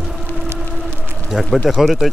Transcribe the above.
Jak będę chory, to i